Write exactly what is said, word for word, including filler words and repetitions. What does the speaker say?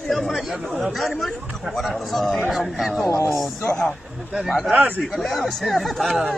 ثاني ما شفتك ولا اتصلت يوم جيتوا الدوحة. راسي.